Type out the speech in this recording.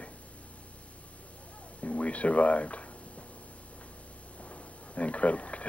We survived an incredible.